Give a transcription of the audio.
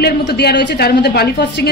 মতো দেওয়া রয়েছে, তার মধ্যে বালি ফস্টিং।